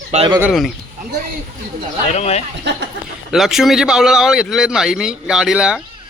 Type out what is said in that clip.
Bye bye कर दोन्ही. गरम आहे. लक्ष्मीची पावलं लावायला घेतलेले आहेत माईनी गाडीला.